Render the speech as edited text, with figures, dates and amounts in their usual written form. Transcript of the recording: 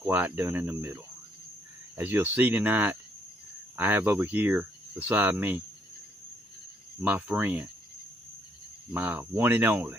Quite done in the middle. As you'll see tonight, I have over here beside me my friend, my one and only.